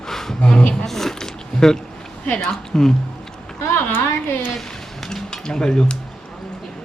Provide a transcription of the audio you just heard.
มันเผ็ดไหม เผ็ด เผ็ดเหรอ อืม อร่อยนะเผ็ด ยังเผ็ดอยู่